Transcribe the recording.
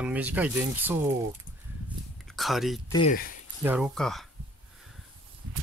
短い電気ソーを借りてやろうか。